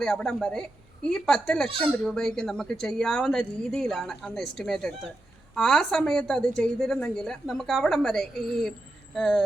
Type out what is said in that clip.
അവിടം വരെ ഈ 10 ലക്ഷം രൂപയ്ക്ക് നമുക്ക് ചെയ്യാവുന്ന രീതിയിലാണ് അന്ന് എസ്റ്റിമേറ്റ് എടുത്തത്. ആ സമയത്ത് അത് ചെയ്തിരുന്നെങ്കിൽ നമുക്ക് അവിടം വരെ ഈ